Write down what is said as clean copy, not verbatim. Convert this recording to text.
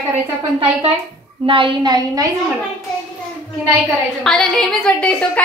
करायचं, पण ताई काय नाही नाही नाहीच म्हणत की नाही करायचं. मला नेहमीच वाटतं तो.